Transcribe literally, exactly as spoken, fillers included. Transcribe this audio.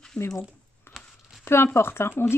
Mais bon, peu importe, hein. On dit